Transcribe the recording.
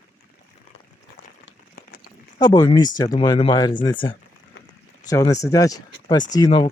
Або в місті, я думаю, немає різниці. Що вони сидять постійно.